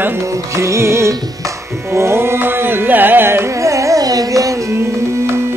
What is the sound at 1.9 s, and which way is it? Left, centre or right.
Carnatic music, right.